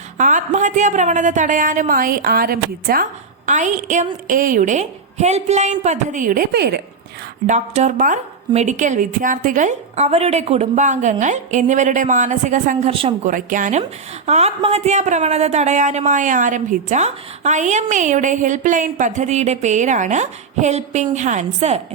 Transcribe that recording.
ആത്മഹത്യാ പ്രവണത തടയാനുമായി ആരംഭിച്ച IMAയുടെ ഹെൽപ്പ് ലൈൻ പദ്ധതിയുടെ പേര്? ഡോക്ടർമാർ, മെഡിക്കൽ വിദ്യാർത്ഥികൾ, അവരുടെ കുടുംബാംഗങ്ങൾ എന്നിവരുടെ മാനസിക സംഘർഷം കുറയ്ക്കാനും ആത്മഹത്യാ പ്രവണത തടയാനുമായി ആരംഭിച്ച IMAയുടെ ഹെൽപ്പ് ലൈൻ പദ്ധതിയുടെ പേരാണ് ഹെൽപ്പിംഗ് ഹാൻഡ്സ്.